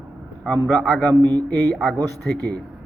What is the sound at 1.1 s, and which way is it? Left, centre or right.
Speech, right.